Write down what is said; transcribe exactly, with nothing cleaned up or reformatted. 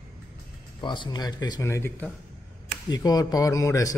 Passing light का इसमें नहीं दिखता। इको और पावर मोड ऐसे।